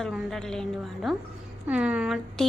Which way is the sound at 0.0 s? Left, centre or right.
Centre.